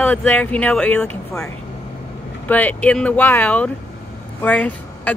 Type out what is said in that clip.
It's there if you know what you're looking for. But in the wild, or if a